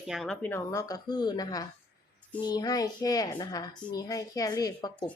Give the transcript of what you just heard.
อย่างเนาะพี่น้องเนาะก็คือนะคะ มีให้แค่นะคะ มีให้แค่เลขประกบ